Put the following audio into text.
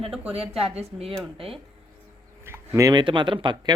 అంటే courier charges మీవే ఉంటాయి. మేమైతే మాత్రం పక్కా.